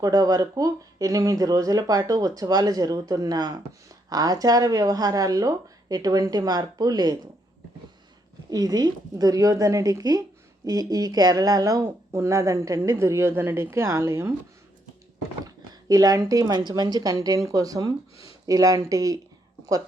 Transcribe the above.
కూడా వరకు 8 రోజుల పాటు ఉత్సవాలు జరుగుతున్న ఆచార వ్యవహారాల్లో ఎటువంటి మార్పు లేదు. ఇది దుర్యోధనుడికి ఈ కేరళలో ఉన్నదంటండి దుర్యోధనుడికి ఆలయం. ఇలాంటి మంచి మంచి కంటెంట్ కోసం ఇలాంటి కొత్త.